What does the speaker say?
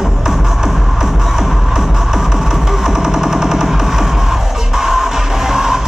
(no speech)